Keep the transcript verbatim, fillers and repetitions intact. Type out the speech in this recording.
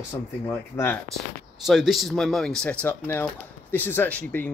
Something like that. So this is my mowing setup now. This has actually been